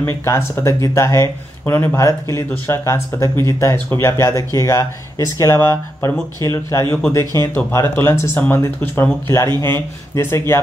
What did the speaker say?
में कांस्य पदक जीता है। उन्होंने भारत के लिए दूसरा कांस्य पदक भी जीता है, इसको भी आप याद रखिएगा। इसके अलावा प्रमुख खेल और खिलाड़ियों को देखें तो भारोत्तोलन से संबंधित कुछ प्रमुख खिलाड़ी हैं, जैसे कि आप।